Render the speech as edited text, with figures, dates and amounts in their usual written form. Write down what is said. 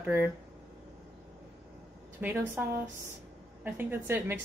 Pepper, tomato sauce. I think that's it. Mix.